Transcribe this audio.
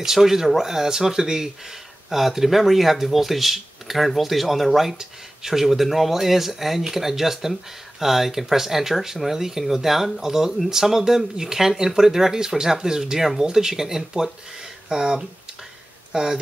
It shows you the similar to the memory. You have the voltage, current voltage on the right. It shows you what the normal is, and you can adjust them. You can press enter. Similarly, you can go down. Although some of them you can't input it directly. For example, this is DRAM voltage. You can input the